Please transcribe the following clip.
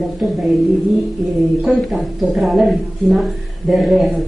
Molto belli di contatto tra la vittima del reato.